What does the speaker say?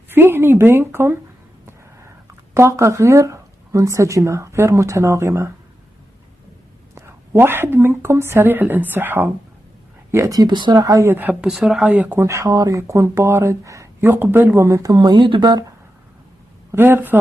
في هني بينكم طاقة غير منسجمة، غير متناغمة. واحد منكم سريع الانسحاب، يأتي بسرعة يذهب بسرعة، يكون حار يكون بارد، يقبل ومن ثم يدبر، غير.